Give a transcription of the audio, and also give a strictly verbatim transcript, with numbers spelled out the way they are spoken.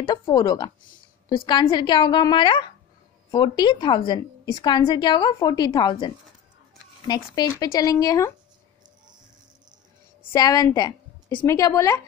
तो फोर होगा। तो इसका आंसर क्या होगा हमारा? Forty thousand. इसका आंसर क्या होगा? Forty thousand. Next page पे चलेंगे हम। सेवेंथ है, इसमें क्या बोला है?